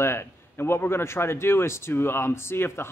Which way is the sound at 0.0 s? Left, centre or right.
Left.